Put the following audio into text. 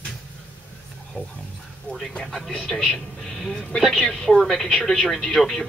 Ho hum. Boarding at this station. We thank you for making sure that you're indeed occupied.